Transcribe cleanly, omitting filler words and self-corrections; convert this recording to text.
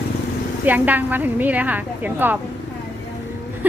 เสียงดังมาถึงนี่เลยค่ะ เสียงกรอบ